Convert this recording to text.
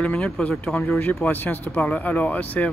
Emmanuel, postdocteur en biologie pour La Science te parle. Alors, c'est